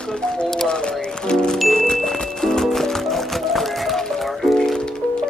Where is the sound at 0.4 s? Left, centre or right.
Centre.